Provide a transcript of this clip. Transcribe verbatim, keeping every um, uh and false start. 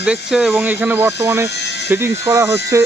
দেখছে এবং এখানে বর্তমানে ফিটিংস করা হচ্ছে।